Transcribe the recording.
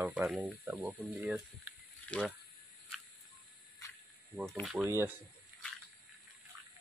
পৰা নাই, বৰষুণ দি আছে, পূৰা বৰষুণ পৰি আছে।